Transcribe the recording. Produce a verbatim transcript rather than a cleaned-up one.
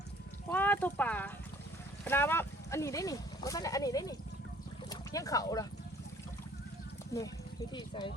ว้าตัวป่าขนาดว่าอันนี้ได้นี่ว่าท่านอันนี้ได้นี่ ยังเขาล่ะ นี่วิธีใส่